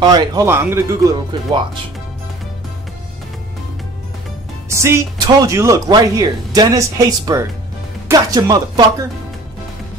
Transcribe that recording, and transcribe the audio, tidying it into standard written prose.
Alright, hold on. I'm gonna Google it real quick. Watch. See? Told you, look, right here. Dennis Haysbert. Gotcha, motherfucker!